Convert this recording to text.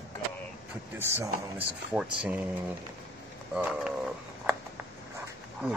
Put this on. It's a 14.